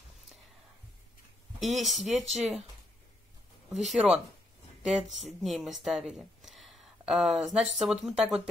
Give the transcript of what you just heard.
И свечи Виферон. 5 дней мы ставили. Значит, вот мы так вот.